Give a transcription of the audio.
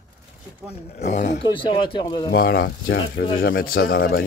Voilà. Conservateur, madame. Voilà, tiens, je vais déjà mettre ça dans la bagnole.